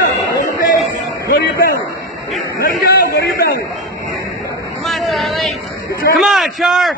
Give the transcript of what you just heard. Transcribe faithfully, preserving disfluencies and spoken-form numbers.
Hold the base. Go to your belly. Let him go. Go to your belly. Come on, Charlie. Come on, Char.